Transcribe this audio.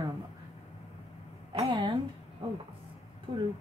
And, oh, Poodoo.